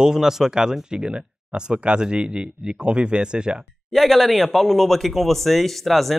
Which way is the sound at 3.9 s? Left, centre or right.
Centre.